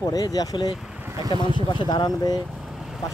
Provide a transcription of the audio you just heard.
পড়ে যে আসলে একটা মানুষের পাশে দাঁড়াবে।